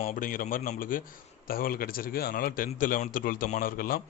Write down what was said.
அப்படிங்கிற மாதிரி நம்மளுக்கு தகவல் கிடச்சிருக்கு. அதனால் 10th 11th 12th மாணவர்கள்லாம்.